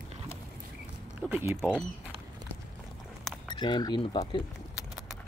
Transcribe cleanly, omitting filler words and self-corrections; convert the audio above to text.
Look at you, Bob. Jammed in the bucket.